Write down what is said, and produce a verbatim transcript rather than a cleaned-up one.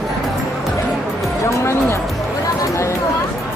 Yung ano niya. Ayan.